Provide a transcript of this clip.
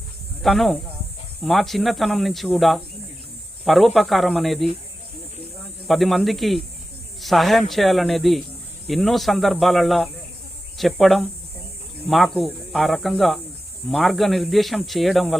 తను మా చిన్నతనం నుంచి కూడా పరోపకారం అనేది, 10 మందికి సహాయం చేయాలనేది ఎన్నో సందర్భాలలో చెప్పడం, మాకు ఆ రకంగా మార్గనిర్దేశం చేయడం వల్ల.